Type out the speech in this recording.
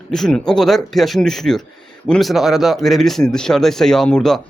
Düşünün, o kadar pH'ini düşürüyor. Bunu mesela arada verebilirsiniz dışarıdaysa yağmurda.